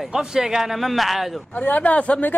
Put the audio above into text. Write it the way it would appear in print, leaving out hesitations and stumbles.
Qof sheegaana ma macaado. Aryaadhaha.